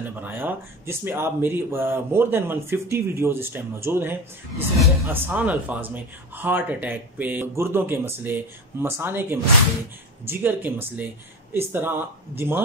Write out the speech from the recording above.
बनाया, जिसमें आप मेरी more than 150 videos इस टाइम मौजूद हैं, जिसमें आसान अल्फाज में हार्ट अटैक पे, गुर्दों के मसले, मसाने के मसले, जिगर के मसले, इस तरह दिमाग।